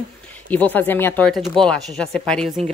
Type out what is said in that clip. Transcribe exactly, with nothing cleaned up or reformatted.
E vou fazer a minha torta de bolacha. Já separei os ingredientes.